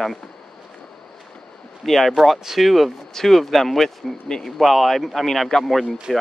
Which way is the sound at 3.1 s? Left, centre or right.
Centre.